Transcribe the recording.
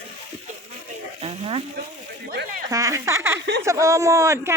อ่าฮะ ค่ะ ส้มโอหมดค่ะ